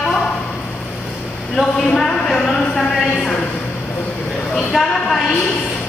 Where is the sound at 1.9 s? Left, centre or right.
Centre.